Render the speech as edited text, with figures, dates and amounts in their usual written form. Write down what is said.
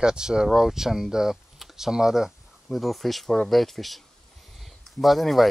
Catch roach and some other little fish for a baitfish. But anyway,